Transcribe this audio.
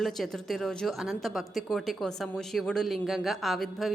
చతుర్థి రోజు అనంత భక్తి కోటి కోసము శివుడు లింగంగా.